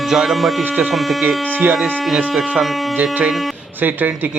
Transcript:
Jayrambati station থেকে CRS inspection যে train, সেই ট্রেনটি।